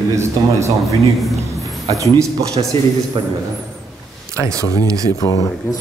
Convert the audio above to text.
Les Ottomans, ils sont venus à Tunis pour chasser les Espagnols. Ah, ils sont venus ici pour. Oui, bien.